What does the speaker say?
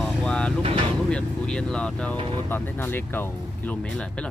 Và lúc lúc huyện Phú Yên là đâu toàn thế nào lên cầu km lại bây.